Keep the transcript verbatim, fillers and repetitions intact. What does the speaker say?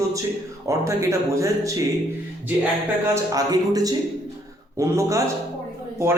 হচ্ছে। অর্থাৎ এটা বোঝা যাচ্ছে যে একটা কাজ আগে ঘটেছে, অন্য কাজ পরে।